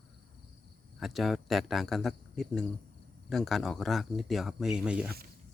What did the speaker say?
อาจจะแตกต่างกันสักนิดนึงเรื่องการออกรากนิดเดียวครับไม่เยอะครับ